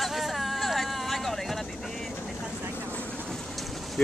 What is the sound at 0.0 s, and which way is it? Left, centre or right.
Vehicle, centre.